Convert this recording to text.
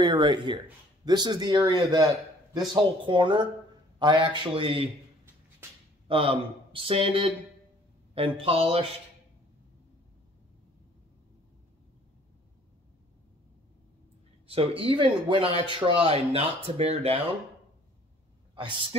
Right here. This is the area that this whole corner I actually sanded and polished. So even when I try not to bear down, I still